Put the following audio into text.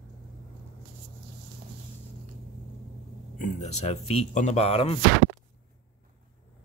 It does have feet on the bottom.